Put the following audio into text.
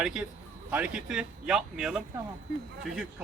Hareketi yapmayalım. Tamam. Çünkü.